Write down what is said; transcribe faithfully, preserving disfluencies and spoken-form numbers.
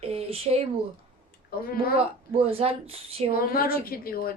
E, şey bu. O zaman Bu bu özel şey olduğu için. normal Rocket League.